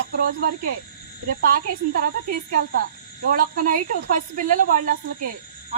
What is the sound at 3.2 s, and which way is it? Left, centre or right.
Speech, right.